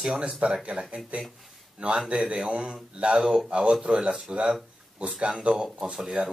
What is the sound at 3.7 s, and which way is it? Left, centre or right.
Speech, right.